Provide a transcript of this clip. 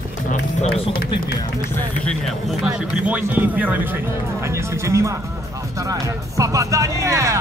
На высоком темпе начинает движение по нашей прямой. И первая мишень. А несколько мимо, а вторая. Попадание!